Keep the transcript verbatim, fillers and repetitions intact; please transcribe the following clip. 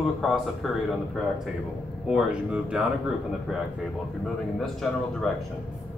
Across a period on the periodic table, or as you move down a group in the periodic table, if you're moving in this general direction,